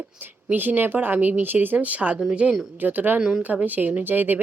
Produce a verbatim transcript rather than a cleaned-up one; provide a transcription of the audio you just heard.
মিশিয়ে নেওয়ার পর আমি মিশিয়ে দিয়েছিলাম স্বাদ অনুযায়ী নুন, যতটা নুন খাবেন সেই অনুযায়ী দেবেন।